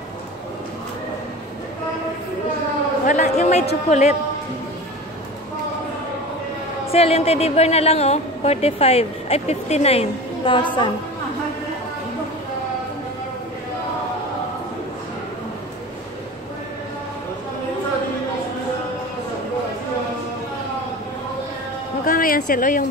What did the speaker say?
Wala, yung may chocolate. Sel, yung teddy bear na lang, oh. 45. Ay, 59,000. Magkano yan, Sel? Oh, yung